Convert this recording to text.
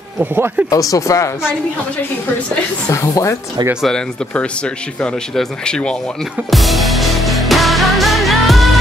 What? That was so fast. Reminded me how much I hate purses. What? I guess that ends the purse search. She found out she doesn't actually want one.